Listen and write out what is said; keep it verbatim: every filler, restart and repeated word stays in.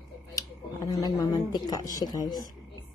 Parang nagmamantika siya, guys.